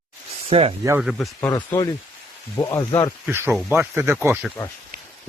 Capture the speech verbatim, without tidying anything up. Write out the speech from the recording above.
Все, я вже без парасолі, бо азарт пішов. Бачите, де кошик аж.